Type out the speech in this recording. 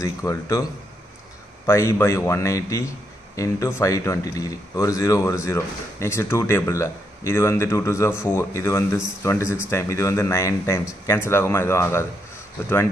Equal to pi by 180 into 520 degree. ஒரு 0 ஒரு 0. Next 2 டேபிளில் இது வந்து 2 2 4, இது வந்து 26 டைம், இது வந்து 9 டைம்ஸ். கேன்சல் ஆகுமா? எதுவும் ஆகாது. ஸோ 20.